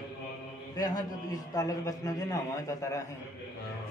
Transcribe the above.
ते असें इस ताला से बचना ते ना हुआ तारा है।